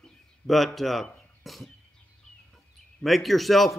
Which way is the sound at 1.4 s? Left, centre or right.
Centre.